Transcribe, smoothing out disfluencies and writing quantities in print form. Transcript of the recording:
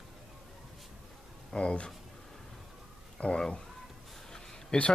of oil. It's